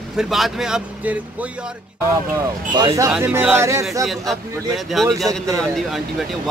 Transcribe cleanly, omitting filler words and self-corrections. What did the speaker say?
फिर बाद में अब कोई और सब जिम्मेवार है, सब अपने लिए बोल सकते हैं। आंटी बैठे।